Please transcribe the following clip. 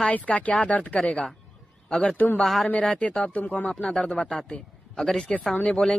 इसका क्या दर्द करेगा। अगर तुम बाहर में रहते तो अब तुमको हम अपना दर्द बताते। अगर इसके सामने बोलेंगे।